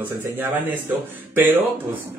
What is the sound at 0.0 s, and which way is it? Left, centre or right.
A man's voice, right.